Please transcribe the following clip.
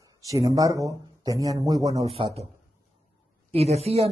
Sin embargo, tenían muy buen olfato. Y decían